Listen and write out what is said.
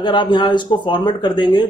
अगर आप यहाँ इसको फॉर्मेट कर देंगे।